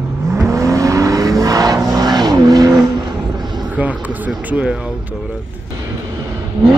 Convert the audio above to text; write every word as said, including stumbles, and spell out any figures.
Kako se čuje auto, brate.